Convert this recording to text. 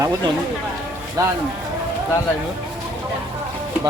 อุดหนุน ร้านอะไรนู้น